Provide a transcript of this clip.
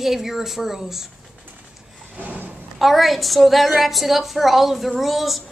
Behavior referrals. Alright, so that wraps it up for all of the rules.